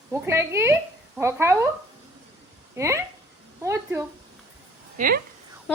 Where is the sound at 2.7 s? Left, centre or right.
Centre.